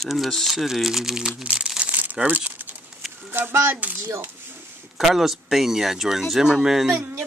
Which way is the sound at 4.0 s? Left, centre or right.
Right.